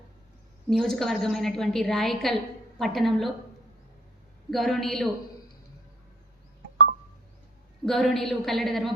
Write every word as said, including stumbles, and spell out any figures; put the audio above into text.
నియోజకవర్గమైనటువంటి రాయికల్ పట్టణంలో గౌరవనీయులు గౌరవనీయులు కల్లెడ ధర్మ.